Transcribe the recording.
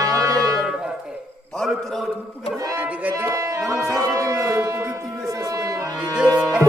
పడిపోతాయి. భావితరాలకు ముప్పు కదా. అది కదా. మనం శాశ్వతంగా లేవు, ప్రకృతి ఇవే శాశ్వతంగా. ఇదే.